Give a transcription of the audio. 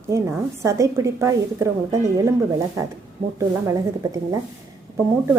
ஏன்னா சதைப்பிடிப்பாக இருக்கிறவங்களுக்கு அந்த எலும்பு விலகாது, மூட்டுலாம் விலகுது பார்த்தீங்களா? இப்போ மூட்டு.